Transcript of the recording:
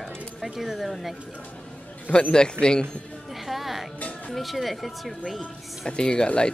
I do the little neck thing. What neck thing? The hack. Make sure that it fits your waist. I think you got lied.